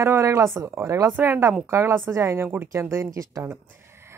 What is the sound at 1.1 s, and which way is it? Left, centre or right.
Speech, right.